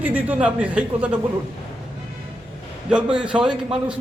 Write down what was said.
কি দিত না? আপনি সেই কথাটা বলুন। জলপাইগুড়ি শহরে কি মানুষ?